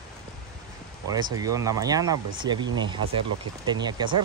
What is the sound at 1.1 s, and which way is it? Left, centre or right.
Speech, centre.